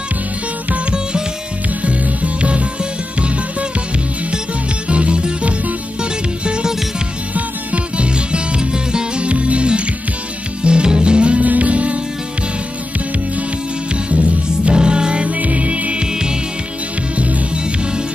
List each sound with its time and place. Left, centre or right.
1.8 s music: right
4.8 s music: right
7.3 s music: right
8.1 s music: right
11.4 s music: right
14.1 s music: right
15.2 s music: right
16.1 s music: centre
17.2 s music: right